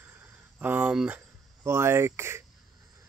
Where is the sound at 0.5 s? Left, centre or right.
Right.